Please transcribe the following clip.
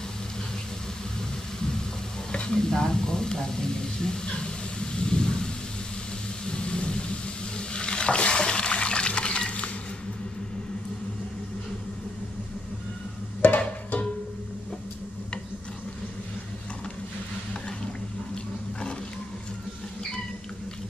दाल को डाल देंगे इसमें।